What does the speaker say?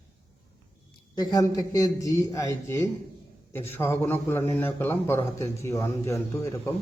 এখান থেকে GIJ এর সহগুণকগুলো নির্ণয় করলাম, বড় হাতের G1 G2 এরকম।